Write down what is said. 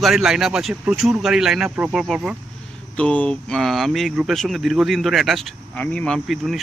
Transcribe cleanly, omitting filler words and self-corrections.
গাড়ির line up আছে, প্রচুর গাড়ির line up proper proper. তো আমি এই গ্রুপের সঙ্গে দীর্ঘদিন ধরে অ্যাটাচড। আমি, মাম্পি, দুনি।